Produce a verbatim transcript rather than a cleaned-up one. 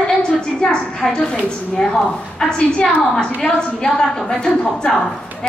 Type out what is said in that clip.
演出真正是开足济钱的吼，啊，真正吼嘛是了钱了甲强欲褪裤走。